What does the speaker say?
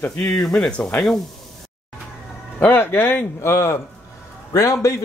A few minutes, so hang on. All right, gang. Ground beef.